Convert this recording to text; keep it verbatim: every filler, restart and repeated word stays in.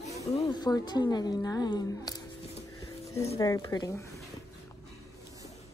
Ooh, fourteen ninety-nine. This is very pretty.